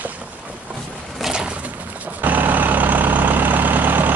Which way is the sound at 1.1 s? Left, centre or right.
Centre.